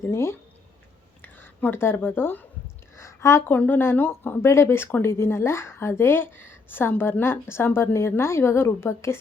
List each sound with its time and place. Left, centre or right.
0.0 s a woman's voice: left
1.2 s speech: left
3.0 s a sound: left
3.5 s speech: left
4.4 s a woman's voice: left